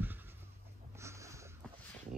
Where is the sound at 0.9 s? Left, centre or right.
Centre.